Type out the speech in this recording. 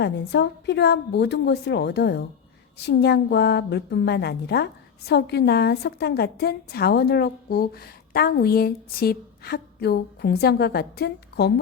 하면서 필요한 모든 것을 얻어요. 식량과 물뿐만 아니라 석유나 석탄 같은 자원을 얻고 땅 위에 집, 학교, 공장과 같은 건물.